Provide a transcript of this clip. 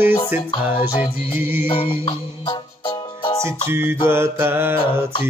Cette tragédie. Si tu dois partir.